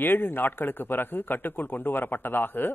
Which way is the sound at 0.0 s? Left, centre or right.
Left.